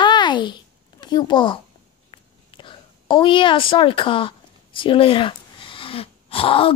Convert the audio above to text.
Eye. Pupil. Oh yeah, sorry, Ka. See you later. Hug.